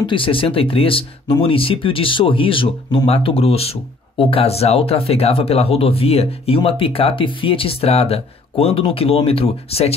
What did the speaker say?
163, no município de Sorriso, no Mato Grosso. O casal trafegava pela rodovia em uma picape Fiat Strada, quando no quilômetro